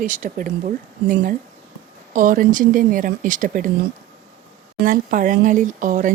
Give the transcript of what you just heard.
ഇഷ്ടപ്പെടുമ്പോൾ നിങ്ങൾ ഓറഞ്ചിന്റെ നിറം ഇഷ്ടപ്പെടുന്നു. എന്നാൽ പഴങ്ങളിൽ ഓറഞ്ച്.